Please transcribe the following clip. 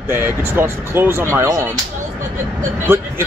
Bag. It starts to close on my arm. But if